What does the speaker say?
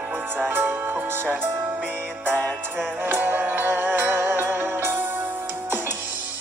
หัวใจของฉันมีแต่เธอ